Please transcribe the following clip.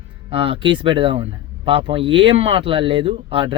Case పెడదామన్నా. పాపం ఏం మాట్లాడలేదు. ఆ.